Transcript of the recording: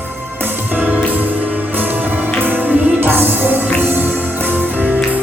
Mi batte.